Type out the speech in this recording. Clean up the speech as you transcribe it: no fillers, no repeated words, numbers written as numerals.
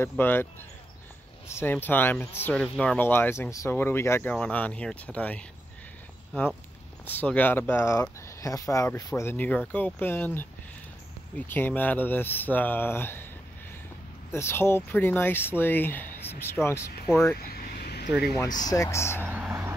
But at the same time, it's sort of normalizing. So what do we got going on here today? Well, still got about half hour before the New York Open. We came out of this hole pretty nicely. Some strong support, 31.6.